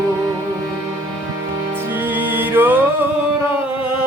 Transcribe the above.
চির।